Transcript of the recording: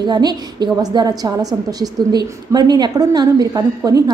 కానీ ఇక వసుధార చాలా సంతోషిస్తుంది. మరి నేను ఎక్కడున్నానో మీరు కనుక్కొని.